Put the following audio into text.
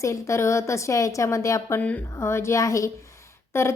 असेल तर तशा याच्यामध्ये आपण जे आहे तर.